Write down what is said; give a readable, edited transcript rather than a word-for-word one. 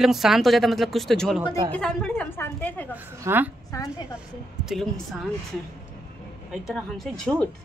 लोग शांत हो जाता मतलब कुछ तो झोल होता है। शांत थोड़ी, हम शांत थे कब से। हाँ शांत है कब से। तो लोग शांत हैं, इस तरह हमसे झूठ।